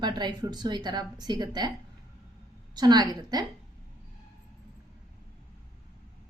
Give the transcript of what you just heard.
Dry fruits ಈ ಥರ ಸಿಗುತ್ತೆ, ಚೆನ್ನಾಗಿರುತ್ತೆ.